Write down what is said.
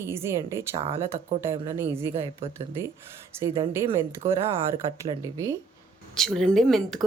Easy అండి, చాలా తక్కువ టైంలోనే ఈజీగా అయిపోతుంది. సో ఇదండి మెంతికూర 6 కట్టలండి ఇవి. చూడండి మెంతికూర.